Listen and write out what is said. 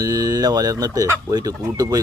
നല്ല വളർന്നിട്ട് പോയിട്ട് കൂട്ട് പോയി.